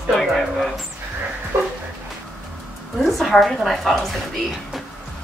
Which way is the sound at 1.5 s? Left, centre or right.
Right.